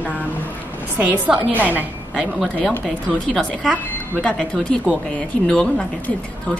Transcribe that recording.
Xé sợi như này này. Đấy, mọi người thấy không? Cái thớ thịt nó sẽ khác với cả cái thớ thịt của cái thịt nướng, là cái thớ.